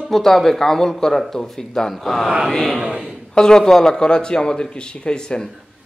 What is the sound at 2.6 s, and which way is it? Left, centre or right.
Speech, centre.